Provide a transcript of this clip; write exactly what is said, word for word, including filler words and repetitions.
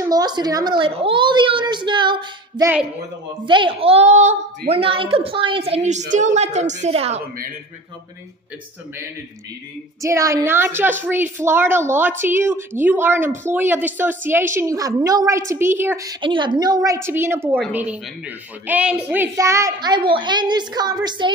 Lawsuit, and I'm gonna let all the owners know that More than welcome they to. Do you all were not in compliance, know- do and you still know the let them sit out. purpose of a management company? It's to manage meetings. Did I not just read Florida law to you? You are an employee of the association. You have no right to be here, and you have no right to be in a board I'm a meeting. vendor for the And with that, I will end this conversation.